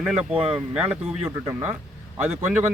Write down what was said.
மண்ணில் மேலே தூவி விட்டுட்டோம்னா அது கொஞ்சம் கொஞ்சம்.